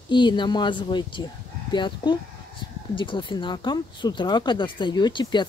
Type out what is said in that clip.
И намазывайте пятку диклофенаком с утра, когда встаете, пятка.